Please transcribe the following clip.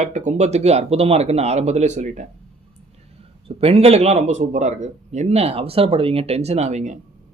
கும்பத்துக்கு அற்புதமாக இருக்குன்னு ஆரம்பத்திலே சொல்லிட்டேன். ஸோ பெண்களுக்கெல்லாம் ரொம்ப சூப்பராக இருக்குது. என்ன அவசரப்படுவீங்க, டென்ஷன் ஆவீங்க.